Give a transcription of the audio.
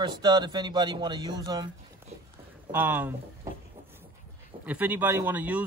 A stud if anybody want to use them. If anybody want to use